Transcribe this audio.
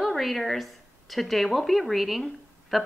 Readers, today we'll be reading The